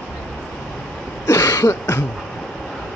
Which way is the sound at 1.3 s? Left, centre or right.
Left.